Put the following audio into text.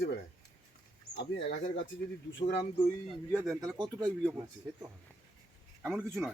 বেড়ায়। আপনি 1000 গাছে যদি 200 গ্রাম দই ইউরিয়া দেন, তাহলে কতটা ইউরিয়া পড়ছে? সে তো হবে। এমন কিছু নয়।